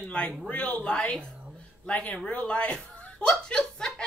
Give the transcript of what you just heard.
Like real life, like in real life, what you say?